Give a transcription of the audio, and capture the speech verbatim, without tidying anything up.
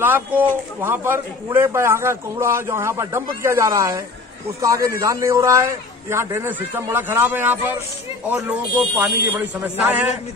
तालाब को वहाँ पर कूड़े पर यहाँ का कूड़ा जो यहाँ पर डंप किया जा रहा है उसका आगे निदान नहीं हो रहा है। यहाँ ड्रेनेज सिस्टम बड़ा खराब है यहाँ पर और लोगों को पानी की बड़ी समस्याएं हैं।